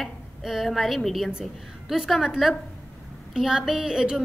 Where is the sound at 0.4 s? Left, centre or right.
Centre.